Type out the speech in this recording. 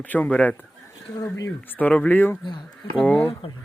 Почому берете? 100 рублів. 100 рублів? Да. О.